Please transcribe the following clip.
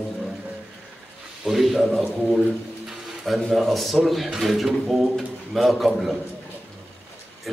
أريد أن أقول أن الصلح يجب ما قبله.